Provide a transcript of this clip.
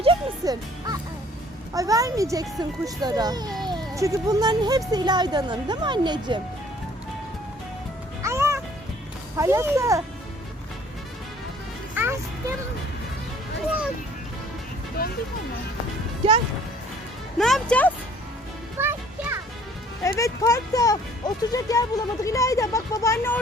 Verecek misin? Ay vermeyeceksin kuşlara. Çünkü bunların hepsi İlayda'nın, değil mi anneciğim? Halası. Açtım. Dondurma mı? Gel. Ne yapacağız? Parkta. Evet, parkta. Oturacak yer bulamadık. İlayda bak babaanne.